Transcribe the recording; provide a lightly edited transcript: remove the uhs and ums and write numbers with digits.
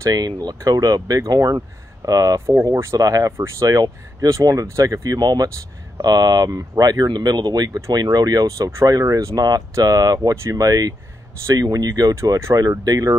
Lakota Bighorn 4-horse that I have for sale. Just wanted to take a few moments right here in the middle of the week between rodeos. So trailer is not what you may see when you go to a trailer dealer.